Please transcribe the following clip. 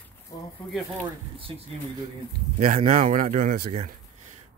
Well, if we get forward, it sinks again, we can do it again. Yeah, no, we're not doing this again.